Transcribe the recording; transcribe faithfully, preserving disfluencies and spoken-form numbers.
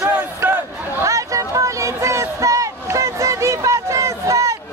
Alte Polizisten, schützen die Faschisten!